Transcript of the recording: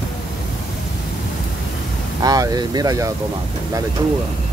Ah, mira ya tomate, la lechuga.